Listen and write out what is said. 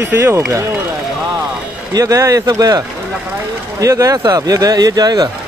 से ये हो गया, ये गया, ये सब गया, ये गया साहब, ये गया, ये जाएगा।